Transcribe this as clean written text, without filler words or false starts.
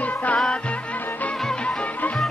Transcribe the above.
साथ।